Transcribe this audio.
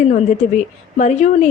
నొందితివి. మరియు నీ